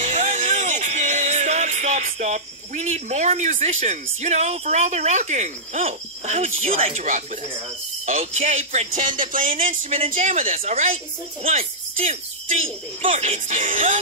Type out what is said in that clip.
Brand new! It's new. Stop, stop, stop. We need more musicians, you know, for all the rocking. Oh, well, how would you like to rock with us? Okay, pretend to play an instrument and jam with us, all right? 1, 2, 3, 4. It's new.